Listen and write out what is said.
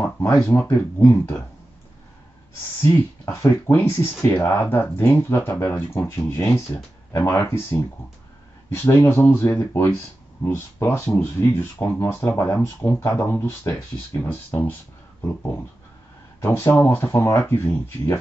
Mais uma pergunta. Se a frequência esperada dentro da tabela de contingência é maior que 5. Isso daí nós vamos ver depois nos próximos vídeos, quando nós trabalharmos com cada um dos testes que nós estamos propondo. Então, se a amostra for maior que 20 e a